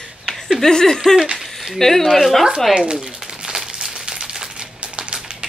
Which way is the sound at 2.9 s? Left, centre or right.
Centre.